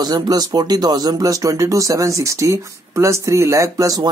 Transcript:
Plus 40,000 plus 22,760 plus 3 lakh plus 1।